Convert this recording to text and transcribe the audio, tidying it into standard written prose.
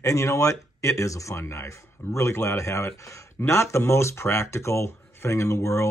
And you know what? It is a fun knife. I'm really glad I have it. Not the most practical thing in the world.